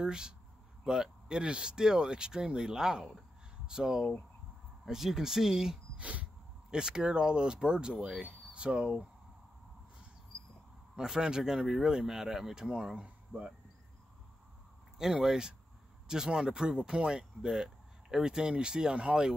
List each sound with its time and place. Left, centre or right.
0.0 s speech: centre
5.9 s a sound: right
6.7 s speech: centre
11.0 s speech: centre
15.0 s speech: centre